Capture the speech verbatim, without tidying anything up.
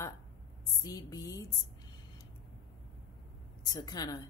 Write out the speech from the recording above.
Seed beads to kind of